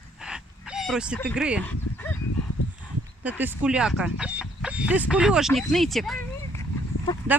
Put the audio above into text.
Просит игры. Да ты скуляка. Ты скулежник, нытик.